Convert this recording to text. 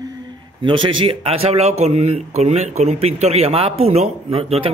No sé si has hablado con un pintor que llamaba Puno, ¿no te